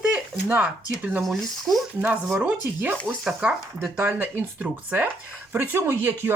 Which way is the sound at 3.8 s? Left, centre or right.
Right.